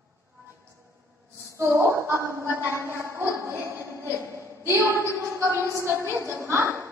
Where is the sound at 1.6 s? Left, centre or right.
Right.